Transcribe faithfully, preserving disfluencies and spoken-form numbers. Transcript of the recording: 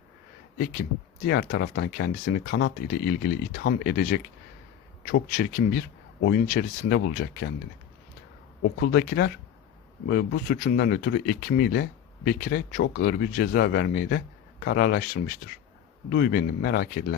Ekim diğer taraftan kendisini Kanat ile ilgili itham edecek çok çirkin bir oyun içerisinde bulacak kendini. Okuldakiler bu suçundan ötürü Ekim ile Bekir'e çok ağır bir ceza vermeyi de kararlaştırmıştır. Duy benim merak edilen.